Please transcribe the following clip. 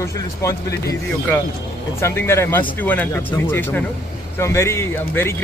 Social responsibility ఇది ఒక, it's something that I must do అని అనిపించింది, చేసినాను. So I'm very.